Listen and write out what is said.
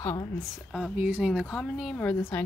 Cons of using the common name or the scientific.